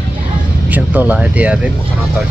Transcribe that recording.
Chẳng tôi lại thì bên một con tàu.